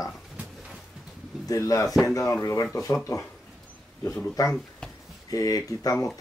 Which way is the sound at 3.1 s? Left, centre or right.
Left.